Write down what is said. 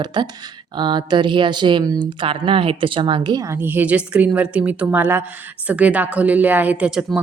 करतात. तर हे असे कारणं आहेत त्याच्यामागे. आणि हे जे स्क्रीनवरती मी तुम्हाला सगळे दाखवलेले आहे त्याच्यात.